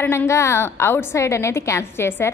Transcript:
కారణంగా out side అనేది cancel చేశారు.